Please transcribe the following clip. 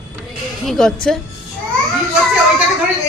কি করছে? কি করছে? ওইটাকে ধরে।